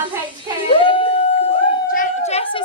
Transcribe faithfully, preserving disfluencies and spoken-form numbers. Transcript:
H K. Jess is